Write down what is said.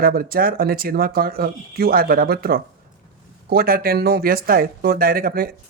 બરાબર 4 અને છેદમાં QR બરાબર 3. કોટ આર ટેનનો વ્યસ્ત થાય તો ડાયરેક્ટ આપણે.